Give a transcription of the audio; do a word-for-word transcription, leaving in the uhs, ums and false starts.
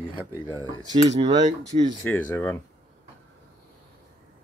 Happy days. Cheers, me mate. Cheers. Cheers, everyone.